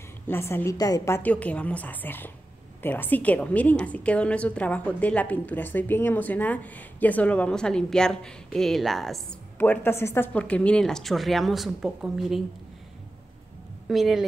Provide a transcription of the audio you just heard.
La salita de patio que vamos a hacer. Pero así quedó, miren, así quedó nuestro trabajo de la pintura. Estoy bien emocionada. Ya solo vamos a limpiar las puertas estas porque miren, las chorreamos un poco, miren. Miren.